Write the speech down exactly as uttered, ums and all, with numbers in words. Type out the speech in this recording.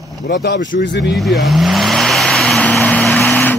Murat abi şu izin iyiydi ya.